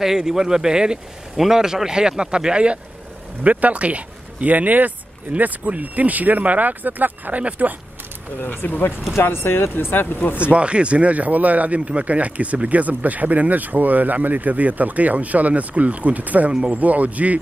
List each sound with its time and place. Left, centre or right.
0.0 s speech: centre; by 2.8 s right
3.4 s speech: right
8.4 s speech: left
9.1 s speech: left
10.3 s speech: right